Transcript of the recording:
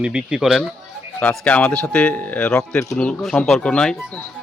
উনি বিক্রি করেন। তো আজকে আমাদের সাথে রক্তের কোনো সম্পর্ক নাই।